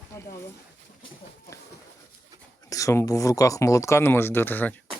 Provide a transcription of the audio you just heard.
Ти що, в руках молотка не можеш держати?